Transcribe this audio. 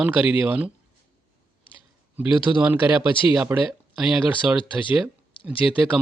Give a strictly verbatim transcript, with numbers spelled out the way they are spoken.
On કરી દેવાનું. Bluetooth on કર્યા પછી આપણે અહીં આગળ સર્ચ થશે જે તે.